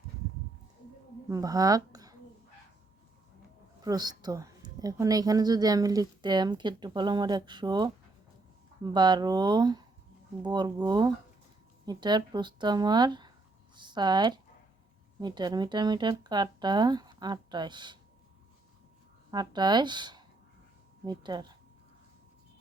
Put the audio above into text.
ভাগ প্রস্থ। এখন এখানে যদি আমি লিখতাম ক্ষেত্রফল আমার 112 বর্গ মিটার, প্রস্থ আমার 4 metre, metre metre কাটা 28, 28 মিটার।